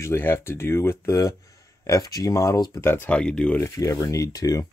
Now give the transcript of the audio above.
Usually have to do with the FG models, but that's how you do it if you ever need to.